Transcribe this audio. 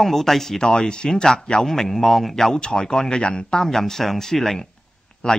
武帝時代選擇有名望、有才幹嘅人擔任尚書令，例。